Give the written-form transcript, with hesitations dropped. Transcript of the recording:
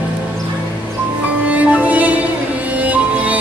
(no speech)